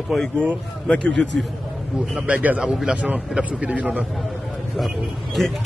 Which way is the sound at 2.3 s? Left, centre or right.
Right.